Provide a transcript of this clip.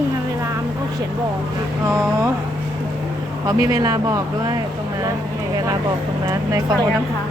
เวลามันก็เขียนบอก อ๋อ อ๋อมีเวลาบอกด้วยตรงนั้น มีเวลาบอกตรงนั้น ในของน้ำ